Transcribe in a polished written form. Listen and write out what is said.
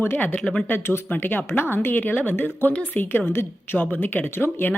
போதே அது ரெலவெண்ட்டாக சூஸ் பண்ணிட்டீங்க அப்படின்னா அந்த ஏரியாவில் வந்து கொஞ்சம் சீக்கிரம் வந்து ஜாப் வந்து கிடைச்சிரும். ஏன்னா